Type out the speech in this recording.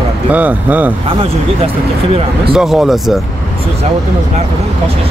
Ha. Hamma joyga доставка qilib beramiz. Xudo xolasa. Shu zavodimiz narxidan Toshkent.